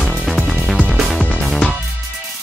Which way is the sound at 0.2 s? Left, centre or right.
Centre.